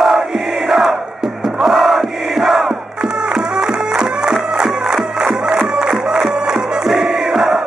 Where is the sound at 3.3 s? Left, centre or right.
Centre.